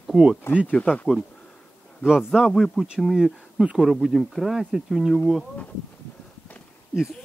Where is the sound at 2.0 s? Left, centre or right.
Centre.